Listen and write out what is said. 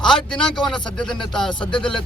ಆ ದಿನಾಂಕವನ್ನು ಸದ್ಯದಲ್ಲೇ.